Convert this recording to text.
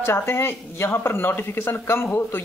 चाहते हैं यहाँ पर नोटिफिकेशन कम हो तो।